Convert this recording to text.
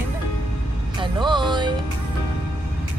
Hanoi.